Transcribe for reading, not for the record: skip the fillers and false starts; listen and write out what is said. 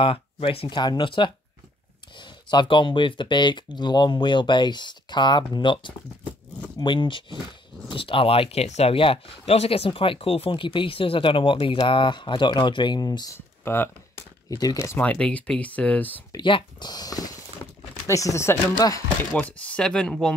Racing car nutter. So I've gone with the big long wheelbase carb nut winch. Just I like it. So yeah, you also get some quite cool funky pieces. I don't know what these are. I don't know Dreamzzz, but you do get some like these pieces. But yeah, this is the set number. It was 71.